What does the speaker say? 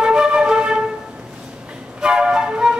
(no speech)